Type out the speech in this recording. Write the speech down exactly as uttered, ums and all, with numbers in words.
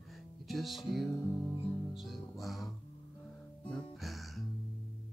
You just use it while you're